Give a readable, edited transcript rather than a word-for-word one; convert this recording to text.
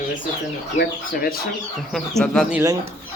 Żeby sobie ten łeb przewietrzył. Za 2 dni lęk.